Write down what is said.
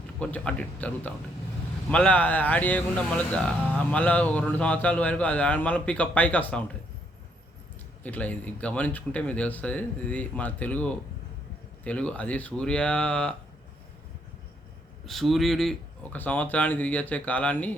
కొంచెం అటు ఇటు జరుగుతూ ఉంటుంది. మళ్ళీ యాడ్ చేయకుండా మళ్ళీ ఒక 2 సంవత్సరాల వరకు అది మళ్ళీ పికప్ పైకి వస్తూ ఉంటుంది. ఇట్లా ఇది గమనించుకుంటే మీకు తెలుస్తుంది. ఇది మన తెలుగు అది సూర్యుడి ఒక సంవత్సరాన్ని తిరిగి వచ్చే కాలాన్ని.